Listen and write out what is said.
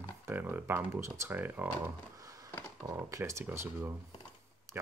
Der er noget bambus og træ og plastik og så videre.